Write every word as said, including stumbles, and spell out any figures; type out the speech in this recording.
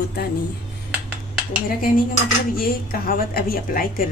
होता नहीं है। तो मेरा कहने का मतलब ये कहावत अभी अप्लाई कर।